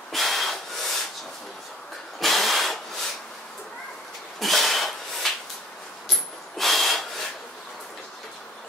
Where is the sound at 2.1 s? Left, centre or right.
Centre.